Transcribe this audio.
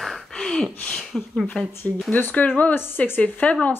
Il me fatigue. De ce que je vois aussi, c'est que c'est faible en